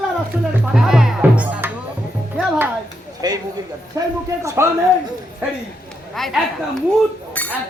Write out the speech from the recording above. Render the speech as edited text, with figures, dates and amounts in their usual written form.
রসুলের কথা। কে ভাই? সেই মুখের কথা। সেই মুখের কথা। শোনেন ছেড়ি, একটা মুখ।